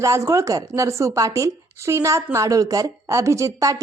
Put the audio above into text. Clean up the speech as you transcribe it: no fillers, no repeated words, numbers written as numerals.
Rajgolkar, Narasu Patil, Srinath माडोळकर, Abhijit Patil.